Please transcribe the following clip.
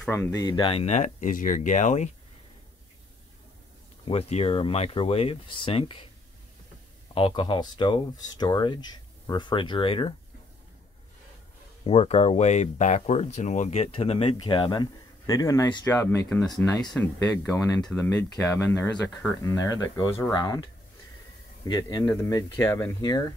From the dinette is your galley with your microwave, sink, alcohol stove, storage, refrigerator. Work our way backwards and we'll get to the mid-cabin. They do a nice job making this nice and big going into the mid-cabin. There is a curtain there that goes around. Get into the mid-cabin here.